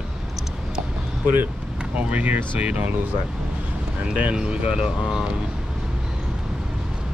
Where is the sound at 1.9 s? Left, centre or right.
Right.